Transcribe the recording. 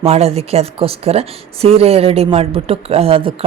ಮಾಡೋದಕ್ಕೆ. ಅದಕ್ಕೋಸ್ಕರ ಸೀರೆ ರೆಡಿ ಮಾಡಿಬಿಟ್ಟು ಅದು.